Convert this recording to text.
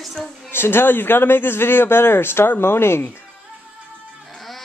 So weird. Chantel, you've got to make this video better. Start moaning.